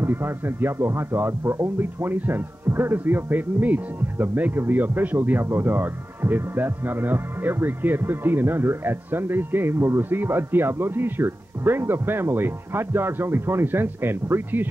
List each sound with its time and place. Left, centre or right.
0.0 s speech: right